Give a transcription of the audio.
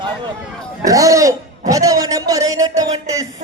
డ్రాలో 10వ నెంబర్ అయినటువంటి.